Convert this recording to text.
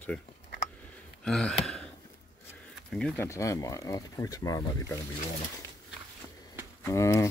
To. I can get it done today, I might. Oh, probably tomorrow might be better, be warmer.